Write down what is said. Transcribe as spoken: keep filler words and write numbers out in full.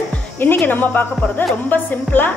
இன்றைக்கி நம்ம பார்க்க போகிறது ரொம்ப சிம்பிளாக.